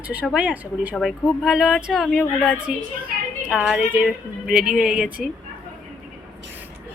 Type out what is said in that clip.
সবাই? আশা করি সবাই খুব ভালো আছো, আমিও ভালো আছি। আর এই যে রেডি হয়ে গেছি।